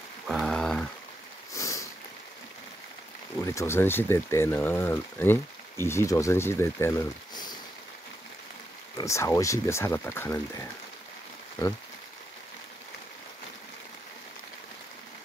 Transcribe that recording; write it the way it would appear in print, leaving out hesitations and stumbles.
와, 우리 조선시대 때는, 응? 이시 조선시대 때는 40, 50에 살았다 하는데, 응?